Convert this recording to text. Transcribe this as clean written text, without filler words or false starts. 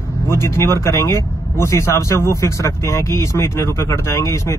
वो जितनी बार करेंगे उस हिसाब से वो फिक्स रखते हैं कि इसमें इतने रुपए कट जाएंगे, इसमें।